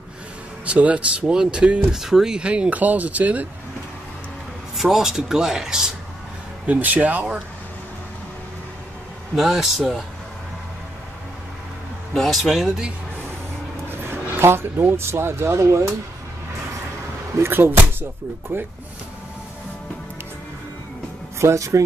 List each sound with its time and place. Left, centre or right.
0.7 s speech: right
4.7 s speech: centre
6.6 s speech: right
9.3 s a man's voice: centre
12.3 s a man's voice: centre
13.8 s speech: right
17.4 s speech: right
21.4 s speech: right